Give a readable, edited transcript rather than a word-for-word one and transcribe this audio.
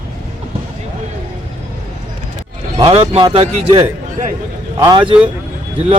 भारत माता की जय। आज जिला।